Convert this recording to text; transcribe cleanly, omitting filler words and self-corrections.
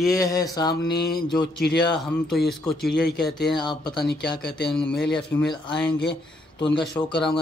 ये है सामने जो चिड़िया, हम तो इसको चिड़िया ही कहते हैं, आप पता नहीं क्या कहते हैं। मेल या फीमेल आएंगे तो उनका शो कराऊंगा।